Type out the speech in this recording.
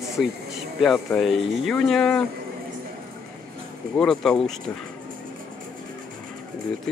25 июня, город Алушта.